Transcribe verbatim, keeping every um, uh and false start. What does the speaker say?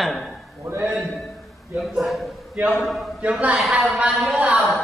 Cố lên. Kiếm kiếm kiếm lại hai phần ba nữa nào.